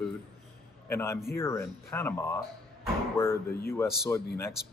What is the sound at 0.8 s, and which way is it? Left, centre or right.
Speech, centre.